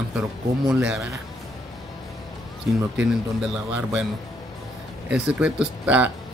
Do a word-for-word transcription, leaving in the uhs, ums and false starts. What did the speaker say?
Pero ¿cómo le hará si no tienen dónde lavar? Bueno, el secreto está.